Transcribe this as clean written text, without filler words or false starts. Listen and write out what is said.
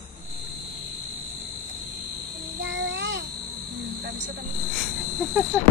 তাৰপিছত আমি।